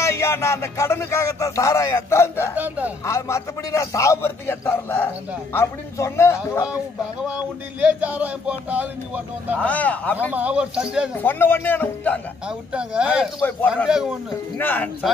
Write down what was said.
ஐயா, நான் அந்த கடனுக்காகத்தான் சாராயம் எத்தாந்த, அது மற்றபடி நான் சாப்பிடறதுக்கு எத்தாரல அப்படின்னு சொன்ன. பகவான் உண்டிலே சாராயம் போட்டாலும் நீ ஓட்டம் வந்தா. ஆமா, ஒரு சந்தேகம். சொன்ன உடனே என்ன விட்டாங்க. விட்டாங்க. எடுத்து போய் போடுறாங்க. சந்தேகம் ஒண்ணு. என்ன?